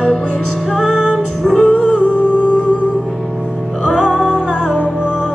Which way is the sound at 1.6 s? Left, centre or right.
Left.